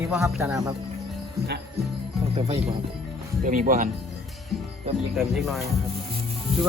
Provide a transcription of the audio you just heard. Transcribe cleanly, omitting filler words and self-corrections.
นี่ป่ะครับจาน้ำครับ ฮะ ต้องเติมไฟอีกป่ะครับ เติมอีกบ่หัน เติมอีก เติมอีกหน่อยครับ หรือ